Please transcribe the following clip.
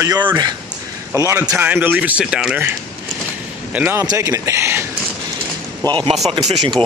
Yard a lot of time to leave it sit down there. And now I'm taking it along with my fucking fishing pole.